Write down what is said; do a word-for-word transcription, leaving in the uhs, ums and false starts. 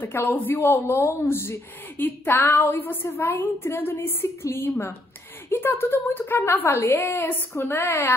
Que ela ouviu ao longe e tal, e você vai entrando nesse clima. E tá tudo muito carnavalesco, né?